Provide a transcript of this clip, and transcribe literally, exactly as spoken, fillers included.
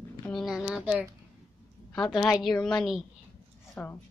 I mean another how to hide your money. So.